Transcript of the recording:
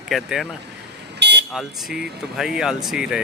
कहते हैं ना कि आलसी तो भाई आलसी रहे।